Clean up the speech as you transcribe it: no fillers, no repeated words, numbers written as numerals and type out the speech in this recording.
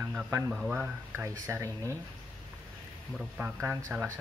Anggapan bahwa kaisar ini merupakan salah